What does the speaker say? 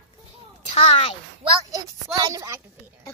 Tie. Well, it's kind of activator.